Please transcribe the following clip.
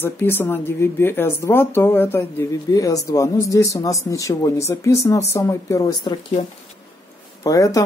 Записано DVB-S2, то это DVB-S2. Но здесь у нас ничего не записано в самой первой строке. Поэтому